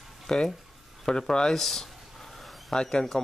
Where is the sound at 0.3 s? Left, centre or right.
Centre.